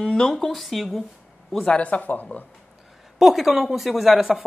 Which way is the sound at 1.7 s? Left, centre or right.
Left.